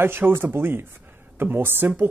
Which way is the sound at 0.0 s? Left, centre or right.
Right.